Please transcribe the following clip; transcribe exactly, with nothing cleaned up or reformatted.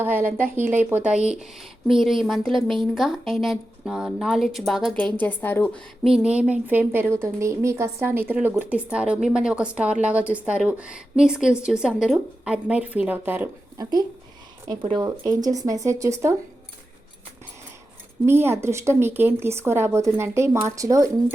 గాయాలంతా heal అయిపోతాయి. మీరు ఈ మంత్లో మెయిన్గా అయిన నాలెడ్జ్ బాగా గెయిన్ చేస్తారు. మీ name and fame పెరుగుతుంది. మీ కష్టాన్ని ఇతరులు గుర్తిస్తారు. మిమ్మల్ని ఒక స్టార్ లాగా చూస్తారు. మీ స్కిల్స్ చూసి అందరూ అడ్మైర్ ఫీల్ అవుతారు. ఓకే, ఇప్పుడు ఏంజల్స్ మెసేజ్ చూస్తాం. మీ అదృష్టం మీకేం తీసుకురాబోతుందంటే మార్చిలో ఇంత.